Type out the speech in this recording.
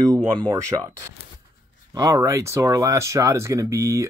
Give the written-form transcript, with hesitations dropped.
Do one more shot. All right, so our last shot is going to be